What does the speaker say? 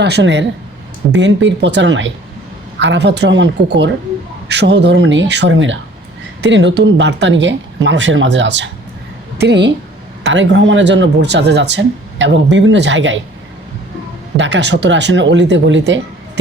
আসনের বিএনপির প্রচারণায় আরাফাত রহমান কোকোর সহধর্মিণী শর্মিলা, তিনি নতুন বার্তা নিয়ে মানুষের মাঝে আছেন। তিনি তারেক রহমানের জন্য ভোট চাইতে যাচ্ছেন এবং বিভিন্ন জায়গায় ঢাকা 17 আসনের অলিতে গলিতে।